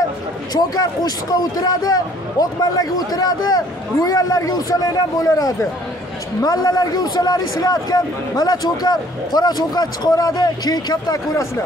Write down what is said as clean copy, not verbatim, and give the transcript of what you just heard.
Cho'kar qo'shiqqa o'tiradi, oq mallaga o'tiradi, ro'yallarga ursalar ham bo'laveradi. Mallalarga ursalaring sizlar aytgan mala cho'kar, qora cho'kar chiqaveradi, keyin kaptar ko'rasizlar.